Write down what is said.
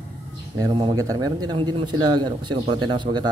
Meron mga magitar, meron din, hindi naman sila gano'n kasi komporte lang sa.